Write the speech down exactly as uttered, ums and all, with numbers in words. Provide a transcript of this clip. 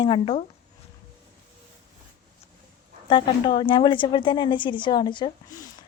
കണ്ടു. ഇതാ കണ്ടോ, ഞാൻ വിളിച്ചപ്പോഴത്തേന് എന്നെ ചിരിച്ചു കാണിച്ചു.